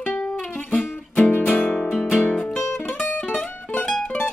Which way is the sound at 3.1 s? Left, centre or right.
Centre.